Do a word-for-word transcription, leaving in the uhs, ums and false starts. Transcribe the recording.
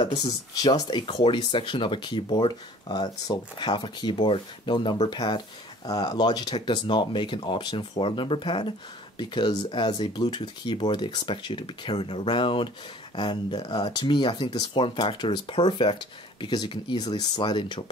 This is just a QWERTY section of a keyboard, uh, so half a keyboard, no number pad. Uh, Logitech does not make an option for a number pad because as a Bluetooth keyboard, they expect you to be carrying around. And uh, to me, I think this form factor is perfect because you can easily slide it into a